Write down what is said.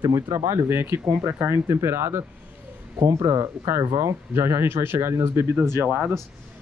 Tem muito trabalho, vem aqui, compra carne temperada, compra o carvão, já já a gente vai chegar ali nas bebidas geladas.